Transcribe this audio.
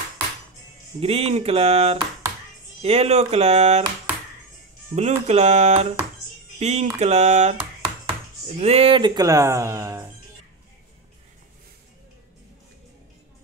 green colour, yellow colour, blue colour, pink colour, red colour.